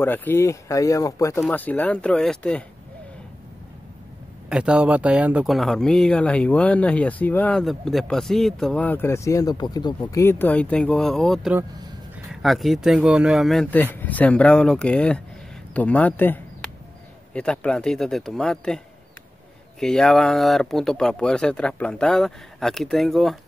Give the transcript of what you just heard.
Por aquí habíamos puesto más cilantro. Este ha estado batallando con las hormigas, las iguanas, y así va despacito, va creciendo poquito a poquito. Ahí tengo otro. Aquí tengo nuevamente sembrado lo que es tomate, estas plantitas de tomate que ya van a dar punto para poder ser trasplantadas. Aquí tengo